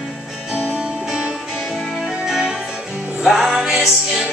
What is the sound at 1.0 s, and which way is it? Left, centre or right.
Music, centre.